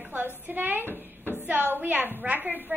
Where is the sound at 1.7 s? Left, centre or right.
Right.